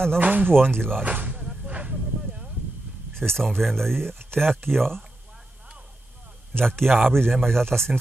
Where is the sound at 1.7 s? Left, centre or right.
Right.